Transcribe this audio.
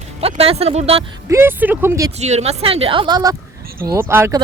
Bak ben sana buradan bir sürü kum getiriyorum. Aselmir al al al. Hop arkadaşlar.